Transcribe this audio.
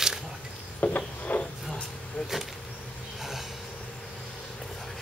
Fuck. Good.